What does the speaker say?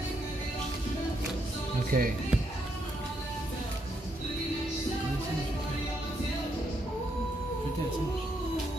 Okay. Right there, sandwich.